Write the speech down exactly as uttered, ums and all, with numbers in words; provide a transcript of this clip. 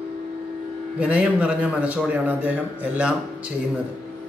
വിനയം നിറഞ്ഞ മനസ്സോടെയാണ് അദ്ദേഹം എല്ലാം ചെയ്യുന്നത്.